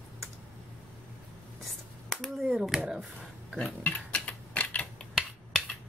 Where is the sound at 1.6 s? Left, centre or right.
Centre.